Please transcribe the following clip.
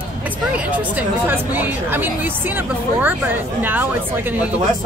It's pretty interesting because we've seen it before, but now it's like an even